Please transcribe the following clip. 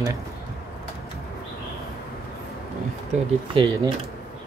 นะ ตัว display อยู่นี่